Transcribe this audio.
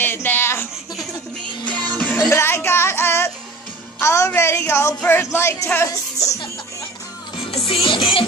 Now. But I got up already all burnt like toast.